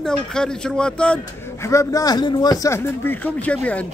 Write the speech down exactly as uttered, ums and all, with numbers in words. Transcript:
وخارج الوطن. حبابنا أهلا وسهلا بكم جميعا.